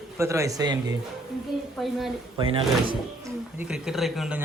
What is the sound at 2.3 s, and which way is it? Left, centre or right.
Speech, centre.